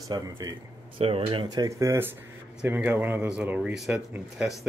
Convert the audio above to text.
7 feet. So we're gonna take this. It's even got one of those little reset and test